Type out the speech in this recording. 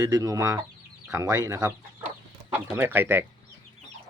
ดึงออกมาขังไว้นะครับ ทำให้ไข่แตก